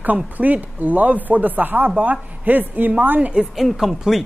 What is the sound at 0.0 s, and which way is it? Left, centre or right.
Speech, right.